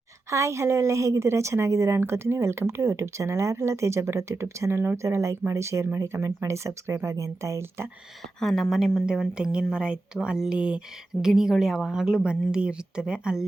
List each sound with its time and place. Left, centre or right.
0.3 s speech: right
2.0 s speech: right
8.4 s speech: centre
9.0 s speech: centre